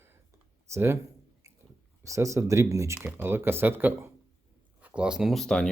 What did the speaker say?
Це все це дрібнички, але касетка в класному стані.